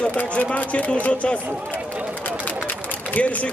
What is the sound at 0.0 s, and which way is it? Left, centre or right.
Speech, left.